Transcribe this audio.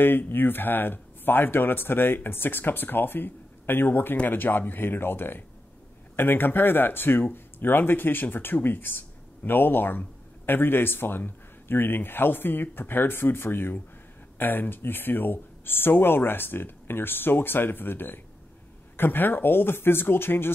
You've had 5 donuts today and 6 cups of coffee, and you were working at a job you hated all day. And then compare that to you're on vacation for 2 weeks, no alarm, every day's fun, you're eating healthy, prepared food for you, and you feel so well rested and you're so excited for the day. Compare all the physical changes.